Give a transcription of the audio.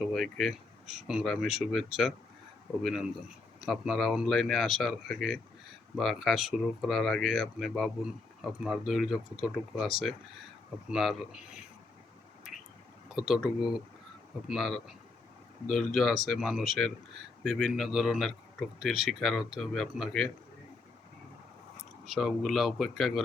সবাইকে সংগ্রামী শুভেচ্ছা, অভিনন্দন। আপনারা অনলাইনে আসার আগে বা কাজ শুরু করার আগে আপনি ভাবুন আপনার ধৈর্য কতটুকু আছে, আপনার কতটুকু আপনার ধৈর্য আছে। মানুষের বিভিন্ন ধরনের কটূক্তির শিকার হতে হবে আপনাকে, সবগুলা উপেক্ষা করে।